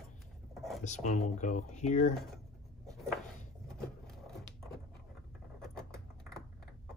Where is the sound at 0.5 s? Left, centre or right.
Centre.